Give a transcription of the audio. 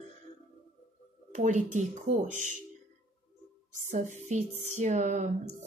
politicoși, să fiți